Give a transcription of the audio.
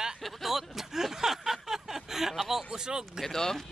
Utot. Ako usog. Ito.